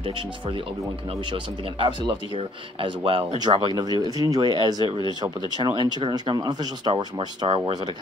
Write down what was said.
Predictions for the Obi-Wan Kenobi show, something I'd absolutely love to hear as well. Drop a like in the video if you enjoy it, as it really helps with the channel, and check out our Instagram, unofficial Star Wars, for more Star Wars.